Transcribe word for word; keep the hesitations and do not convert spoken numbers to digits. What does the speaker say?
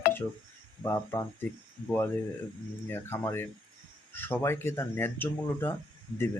কৃষক বা প্রান্তিক গোয়ালের খামারে সবাইকে তার ন্যায্য মূল্যটা দিবেন।